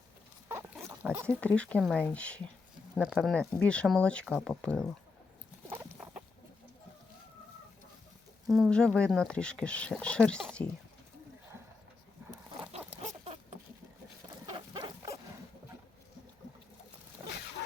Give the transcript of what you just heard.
А ці трішки менші. Напевне, більше молочка попило. Ну, вже видно трішки шерсті.